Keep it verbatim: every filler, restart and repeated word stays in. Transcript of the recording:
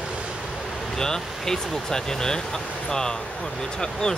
먼저 페이스북 사진을 아, 아 오늘 몇 차, 오늘.